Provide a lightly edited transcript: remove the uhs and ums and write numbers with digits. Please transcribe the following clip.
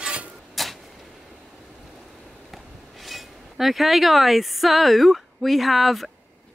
Okay guys, so we have